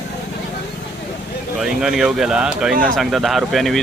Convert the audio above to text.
कळिंगण घेऊ गेला. कळिंगण सांगता 10 रुपये आणि 20.